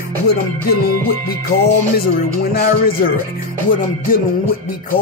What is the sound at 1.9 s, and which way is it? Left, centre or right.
Speech, left.